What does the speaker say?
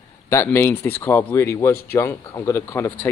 That means this carb really was junk. I'm going to kind of take